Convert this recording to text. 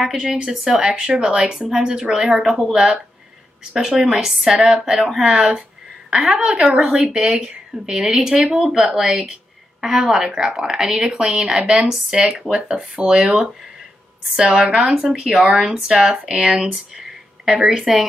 Packaging, 'cause it's so extra, but like sometimes it's really hard to hold up, especially in my setup. I have like a really big vanity table, but like I have a lot of crap on it. I need to clean. I've been sick with the flu, so I've gotten some PR and stuff and everything.